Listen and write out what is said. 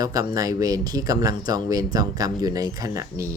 จ้ากรรมนายเวรที่กำลังจองเวรจองกรรมอยู่ในขณะนี้